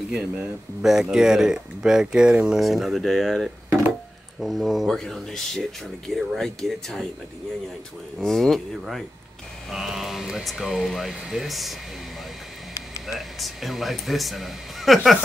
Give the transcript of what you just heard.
Again, man. Back at it. Back at it, man. It's another day at it. Come on. Working on this shit, trying to get it right, get it tight, like the Ying Yang Twins. Get it right. Let's go like this and like that and like this and a.